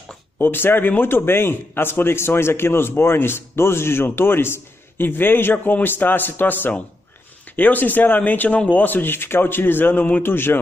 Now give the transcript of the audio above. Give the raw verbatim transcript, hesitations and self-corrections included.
Observe muito bem as conexões aqui nos bornes dos disjuntores e veja como está a situação. Eu sinceramente não gosto de ficar utilizando muito jumper.